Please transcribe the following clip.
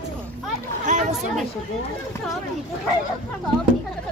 Ah, eu vou subir.